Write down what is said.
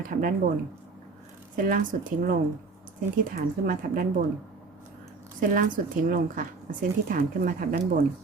ทับด้านบน เส้นล่างสุดทิ้งลง เส้นที่ฐานขึ้นมาทับด้านบน เส้นล่างสุดทิ้งลงค่ะเอาเส้นที่ฐานขึ้นมาทับด้านบน